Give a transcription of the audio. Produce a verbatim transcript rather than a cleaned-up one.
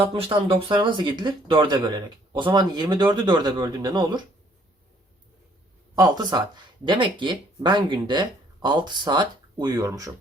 altmıştan doksana nasıl gidilir? dörde bölerek. O zaman yirmi dördü dörde böldüğümde ne olur? altı saat. Demek ki ben günde altı saat uyuyormuşum.